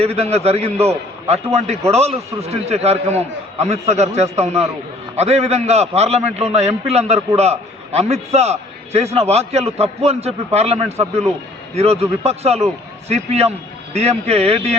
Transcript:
ఏ విధంగా జరిగిందో అటువంటి గొడవలు సృష్టించే కార్యక్రమం అమిత్ షా గారు చేస్తూ ఉన్నారు. అదేవిధంగా పార్లమెంట్లో ఉన్న ఎంపీలందరూ కూడా అమిత్ షా చేసిన వ్యాఖ్యలు తప్పు అని చెప్పి పార్లమెంట్ సభ్యులు ఈరోజు విపక్షాలు సిపిఎం, డిఎంకే,